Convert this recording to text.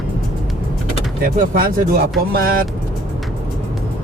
แต่เพื่อความสะดวกผมมา